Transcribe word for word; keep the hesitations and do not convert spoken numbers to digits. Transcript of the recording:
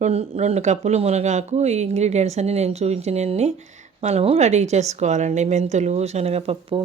రెండు కప్పులు మునగాకు. ఈ ఇంగ్రీడియంట్స్ అన్నీ నేను చూపించినన్ని మనము రెడీ చేసుకోవాలండి. మెంతులు, శనగపప్పు.